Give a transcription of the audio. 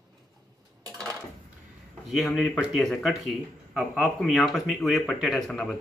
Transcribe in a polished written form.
ये हमने ये पट्टी ऐसे कट की। अब आपको मैं यहाँ पर इसमें और ये पट्टी अटैच करना।